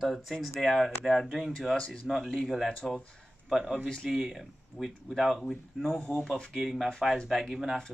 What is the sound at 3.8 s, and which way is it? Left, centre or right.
Speech, centre.